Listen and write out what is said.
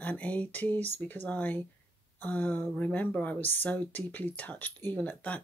and 80s, because I remember I was so deeply touched even at that